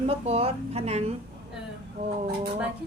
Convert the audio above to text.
เมื่อก่อนผนัง โอ้